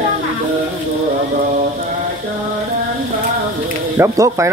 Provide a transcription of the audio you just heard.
Đốt thuốc phải.